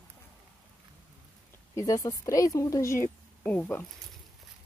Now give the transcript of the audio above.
Fiz essas três mudas de uva.